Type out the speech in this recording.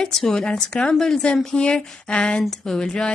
We will unscramble them here and we will write.